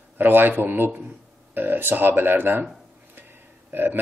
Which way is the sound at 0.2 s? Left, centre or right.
Right.